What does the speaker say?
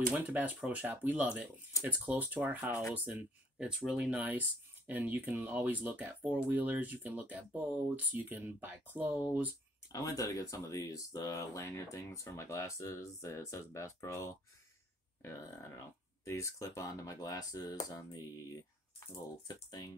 We went to Bass Pro Shop. We love it. It's close to our house and it's really nice. And you can always look at four-wheelers. You can look at boats. You can buy clothes. I went there to get some of these, the lanyard things for my glasses. It says Bass Pro. I don't know. These clip onto my glasses on the little tip thing.